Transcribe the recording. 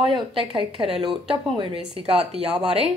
ရောက်တိုက်ခိုက်ခဲ့တယ်လို့တပ်ဖွဲ့ဝင်တွေဆီကသိရပါတယ်။